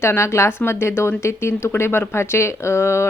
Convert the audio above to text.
त्यांना ग्लासमध्ये 2 ते 3 तुकडे बर्फाचे.